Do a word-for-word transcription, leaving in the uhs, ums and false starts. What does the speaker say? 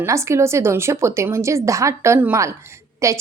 पन्नास किलोचे दोनशे पोते म्हणजेच दहा टन माल. त्याची.